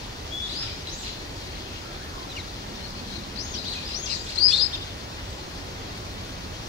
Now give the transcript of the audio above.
(no speech)